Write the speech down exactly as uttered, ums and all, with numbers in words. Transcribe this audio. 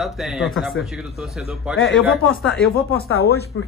Tem, então aqui tá na boutique do torcedor pode É, eu vou postar, eu vou postar hoje porque